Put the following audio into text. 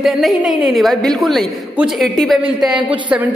हैं। नहीं नहीं नहीं नहीं भाई, बिल्कुल नहीं। कुछ 80 पे मिलते हैं, कुछ 70।